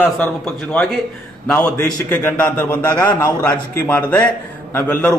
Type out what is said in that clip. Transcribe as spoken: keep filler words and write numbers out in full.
ಸರ್ವ ಪಕ್ಷದವಾಗಿ ನಾವು ದೇಶಕ್ಕೆ ಗಂಡ ಅಂತ ಬಂದಾಗ ನಾವು ರಾಜಕೀಯ ಮಾಡದೆ ನಾವೆಲ್ಲರೂ.